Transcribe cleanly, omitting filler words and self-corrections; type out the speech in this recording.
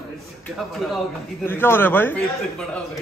ये क्या हो रहा है भाई?